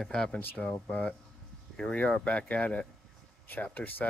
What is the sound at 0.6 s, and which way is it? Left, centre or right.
Speech, left.